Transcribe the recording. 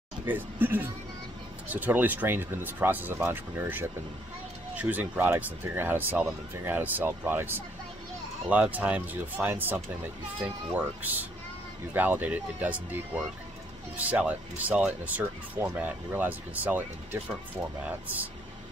Okay. So totally strange, but in this process of entrepreneurship and choosing products and figuring out how to sell them and figuring out how to sell products, a lot of times you'll find something that you think works, you validate it, it does indeed work, you sell it in a certain format, and you realize you can sell it in different formats.